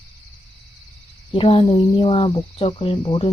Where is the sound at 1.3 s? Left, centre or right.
Left.